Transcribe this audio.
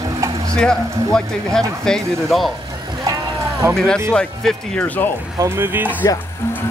See, how, like they haven't faded at all. I mean, that's like 50 years old. Home movies? Yeah.